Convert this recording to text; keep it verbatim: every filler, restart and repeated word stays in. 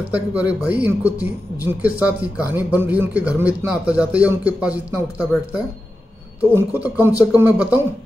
लगता है कि अरे भाई इनको जिनके साथ ये कहानी बन रही है उनके घर में इतना आता जाता है या उनके पास इतना उठता बैठता है, तो उनको तो कम से कम मैं बताऊं।